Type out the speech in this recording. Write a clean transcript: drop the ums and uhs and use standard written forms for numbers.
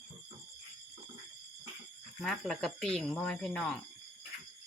หมักแล้วก็ปิ้งพ่อแม่พี่น้อง